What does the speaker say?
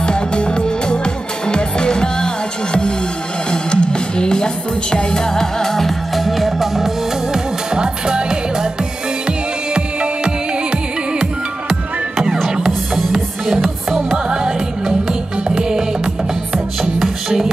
Заберу, если на чужбине я случайно не помру от своей латыни. Если не сведут с ума римляне и греки, сочинившие.